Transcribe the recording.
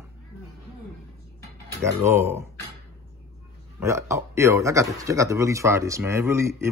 Got it all. Yo, I got to really try this, man. It